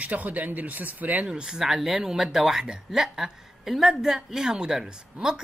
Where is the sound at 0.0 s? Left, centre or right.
Right.